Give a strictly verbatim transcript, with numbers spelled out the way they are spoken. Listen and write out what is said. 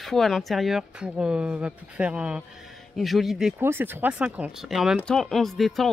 Faut à l'intérieur pour, euh, bah, pour faire un, une jolie déco, c'est trois cinquante. Et en même temps, on se détend.